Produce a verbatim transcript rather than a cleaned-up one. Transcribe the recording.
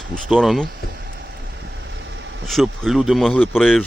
У сторону, щоб люди могли проїжджати.